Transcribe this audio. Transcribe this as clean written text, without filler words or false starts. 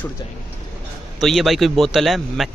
छूट जाएंगे। तो ये भाई कोई बोतल है।